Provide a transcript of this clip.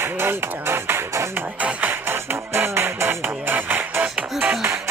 Read on.